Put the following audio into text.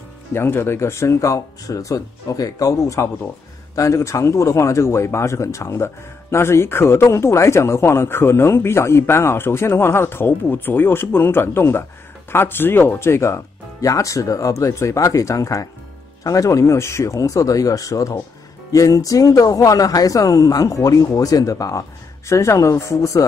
两者的一个身高尺寸，OK，高度差不多。但这个长度的话呢，这个尾巴是很长的。那是以可动度来讲的话呢，可能比较一般啊。首先的话，它的头部左右是不能转动的，它只有这个牙齿的，不对，嘴巴可以张开，张开之后里面有血红色的一个舌头。眼睛的话呢，还算蛮活灵活现的吧啊。身上的肤色。